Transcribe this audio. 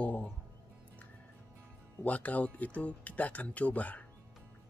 Walkout itu kita akan coba.